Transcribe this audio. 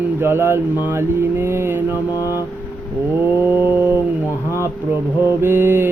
জলালমালিনে নমঃ। ওং মহাপ্রভবে।